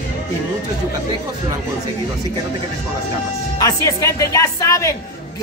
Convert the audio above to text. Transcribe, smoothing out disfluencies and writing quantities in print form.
Y muchos yucatecos lo han conseguido, así que no te quedes con las ganas. Así es, gente, ya saben.